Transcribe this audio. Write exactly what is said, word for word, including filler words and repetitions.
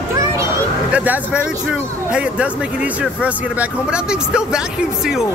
Dirty. That, that's very true. Hey, it does make it easier for us to get it back home, but I think still vacuum sealed.